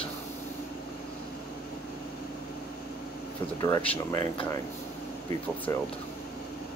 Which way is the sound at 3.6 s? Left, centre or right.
Centre.